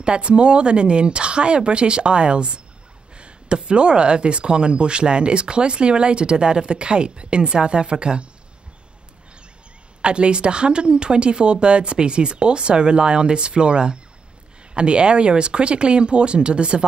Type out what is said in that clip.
That's more than in the entire British Isles. The flora of this Kwongan bushland is closely related to that of the Cape in South Africa. At least 124 bird species also rely on this flora, and the area is critically important to the survival.